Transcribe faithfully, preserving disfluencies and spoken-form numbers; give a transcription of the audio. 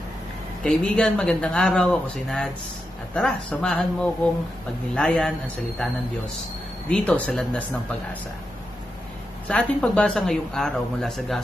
Kaibigan, magandang araw. Ako si Nads. At tara, samahan mo kong pagnilayan ang salita ng Diyos dito sa Landas ng Pag-asa. Sa ating pagbasa ngayong araw mula sa